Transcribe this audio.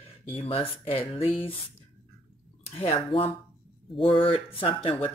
You must at least have one word, something with